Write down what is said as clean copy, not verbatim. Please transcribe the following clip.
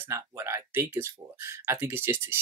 Not what I think it's for. I think it's just to